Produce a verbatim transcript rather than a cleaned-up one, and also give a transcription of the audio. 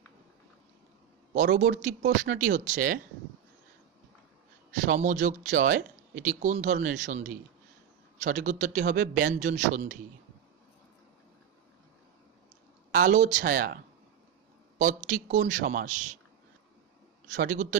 পরবর্তী প্রশ্নটি হচ্ছে সমযোগ চয় এটি কোন ধরনের সন্ধি? সঠিক উত্তরটি হবে ব্যঞ্জন সন্ধি। আলো ছায়া পদটি কোন সমাস? সঠিক উত্তর।